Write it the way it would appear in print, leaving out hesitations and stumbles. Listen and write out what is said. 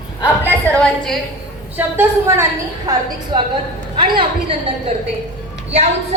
आपल्या सर्वांचे शब्दसुमनांनी हार्दिक स्वागत आणि अभिनंदन करते. या.